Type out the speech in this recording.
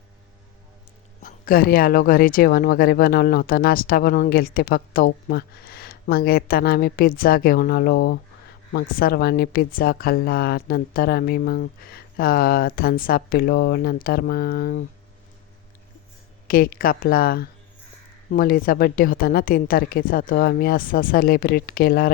घरी आलो. घरी जेवण वगैरे बनवलं नव्हतं, नाश्ता बनवून गेलते फक्त उपमा. मग येताना आम्ही पिझ्झा घेऊन आलो. मग सर्वांनी पिझ्झा खाल्ला. नंतर आम्ही मग थम्सअप पिलो. नंतर मग केक कापला. मुलीचा बड्डे होता ना 3 तारखेचा, तो आम्ही असा सेलिब्रेट केला.